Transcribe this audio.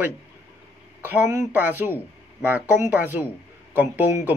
ខំប៉ាស៊ូបាទកុំប៉ាស៊ូកំពុង។